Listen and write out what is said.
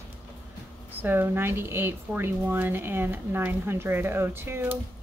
So 98.41 and 902.